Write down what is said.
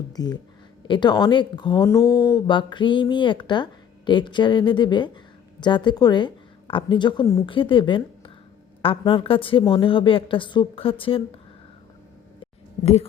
দিয়ে। এটা অনেক ঘন বা ক্রিমি একটা টেক্সচার এনে দেবে, যাতে করে আপনি যখন মুখে দেবেন আপনার কাছে মনে হবে একটা স্যুপ খাচ্ছেন। দেখুন।